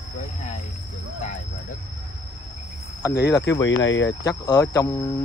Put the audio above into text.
Với hai chữ tài và đức. Anh nghĩ là cái vị này chắc ở trong.